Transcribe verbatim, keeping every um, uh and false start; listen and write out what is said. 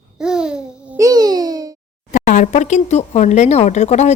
তারপর কিন্তু অনলাইনে অর্ডার করা।